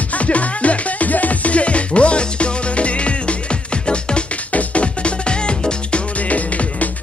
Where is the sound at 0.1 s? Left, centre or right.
Left.